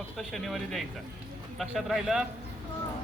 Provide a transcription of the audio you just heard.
फक्त शनिवारी द्यायचा. लक्षात राहिलं?